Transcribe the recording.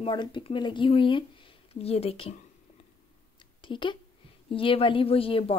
Model pick में लगी हुई हैं, ये देखें, ठीक है, ये वाली वो ये।